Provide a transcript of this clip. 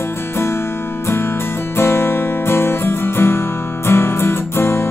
(no speech)